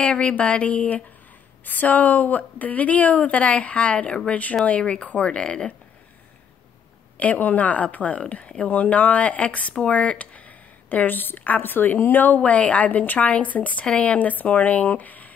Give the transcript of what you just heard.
Everybody. So the video that I had originally recorded, it will not upload. It will not export. There's absolutely no way. I've been trying since 10 a.m. this morning.